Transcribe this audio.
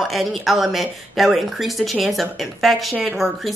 Any element that would increase the chance of infection or increase